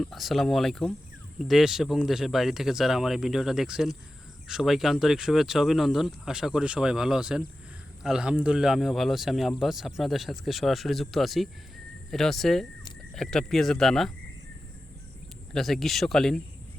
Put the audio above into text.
আসসালামু আলাইকুম। দেশ এবং দেশের বাইরে থেকে যারা আমার এই ভিডিওটা দেখছেন সবাইকে আন্তরিক শুভেচ্ছা অভিনন্দন। আশা করি সবাই ভালো আছেন। আলহামদুলিল্লাহ আমিও ভালো আছি। আমি আব্বাস, আপনাদের সাথে সরাসরি যুক্ত আছি। এটা হচ্ছে একটা পেঁয়াজের দানা, এটা হচ্ছে গ্রীষ্মকালীন।